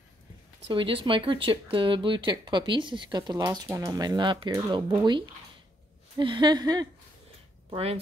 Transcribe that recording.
So we just microchipped the Bluetick puppies. He's got the last one on my lap here, little boy. Brian's